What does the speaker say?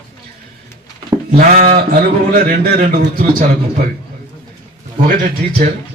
నా అనుభవంలో రెండే రెండు వృత్తులు చాలా గొప్పవి. ఒకటి టీచర్.